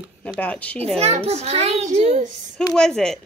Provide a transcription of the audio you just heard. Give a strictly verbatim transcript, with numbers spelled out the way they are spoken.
About It's not Cheetos. papaya juice. Who was it?